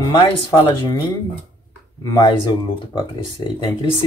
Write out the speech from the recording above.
Mais fala de mim, mais eu luto para crescer. E tem crescido.